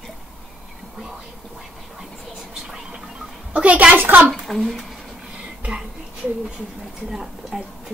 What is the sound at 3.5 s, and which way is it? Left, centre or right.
Speech, right.